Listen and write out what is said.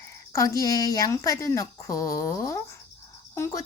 거기에 양파도 넣고.